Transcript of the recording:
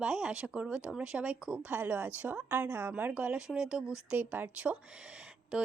আশা করব তোমরা সবাই খুব ভালো আছো। আর আমার গলা শুনে তো বুঝতেই পারছো। তো।